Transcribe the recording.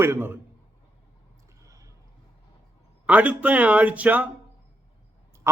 വരുന്നത്. അടുത്ത ആഴ്ച.